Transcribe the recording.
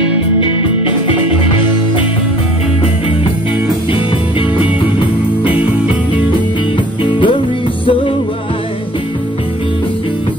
The reason why.